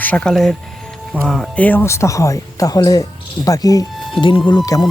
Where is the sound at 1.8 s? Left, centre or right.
Left.